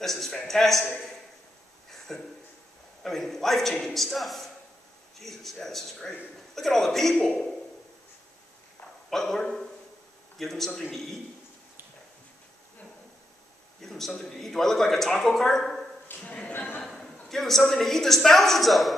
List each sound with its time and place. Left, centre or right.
0.0 s a man's voice: centre
1.9 s a sound: centre
3.0 s a man's voice: centre
9.1 s a man's voice: centre
13.7 s a man's voice: centre
16.2 s speech: centre
16.5 s a sound: left
16.8 s a sound: centre
17.3 s a man's voice: centre